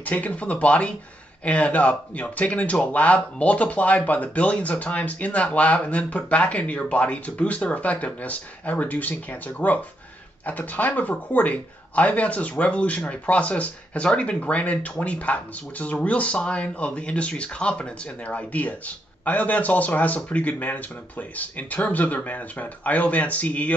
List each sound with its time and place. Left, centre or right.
0.0 s speech: left